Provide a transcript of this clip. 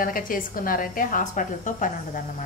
కనుక చేసుకున్నారంటే హాస్పిటల్తో పని ఉండదు అన్నమాట.